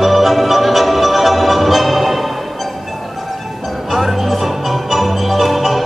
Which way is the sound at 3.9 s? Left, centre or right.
Centre.